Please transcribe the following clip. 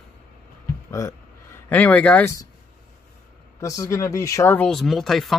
But anyway, guys, this is going to be Sharvel's multifunction.